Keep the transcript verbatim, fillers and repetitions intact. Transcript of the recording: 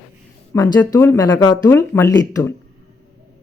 மஞ்சத்தூள், மிளகாத்தூள், மல்லித்தூள்.